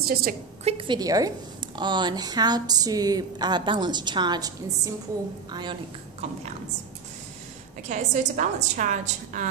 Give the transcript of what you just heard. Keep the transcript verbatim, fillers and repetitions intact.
Just a quick video on how to uh, balance charge in simple ionic compounds. Okay, so to balance charge, um,